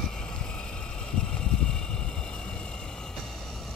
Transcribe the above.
(no speech)